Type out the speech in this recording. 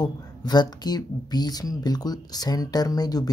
वृत्त के बीच में बिल्कुल सेंटर में जो।